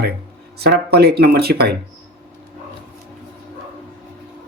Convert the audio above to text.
आहे. सरप्पल एक नंबरची फाईल.